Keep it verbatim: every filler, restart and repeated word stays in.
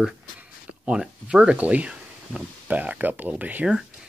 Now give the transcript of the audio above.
On it vertically. I'll back up a little bit here.